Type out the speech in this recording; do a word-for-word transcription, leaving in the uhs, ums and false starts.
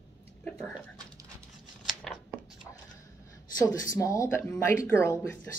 Good for her. So the small but mighty girl with the